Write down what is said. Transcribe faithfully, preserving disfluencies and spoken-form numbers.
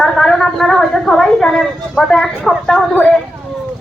তার কারণ আপনারা হয়তো সবাই জানেন, গত এক সপ্তাহ ধরে।